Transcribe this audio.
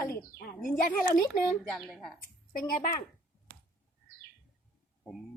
ผลิตยืนยันให้เรานิดนึง ยืนยันเลยค่ะ เป็นไงบ้าง ผม